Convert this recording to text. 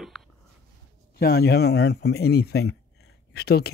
John, you haven't learned from anything. You still can't.